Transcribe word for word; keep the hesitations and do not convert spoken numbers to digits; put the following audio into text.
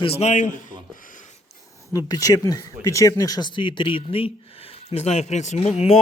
Не знаю. Ну, підшипник, підшипник ще стоїть рідний. Не знаю, в принципі, мо-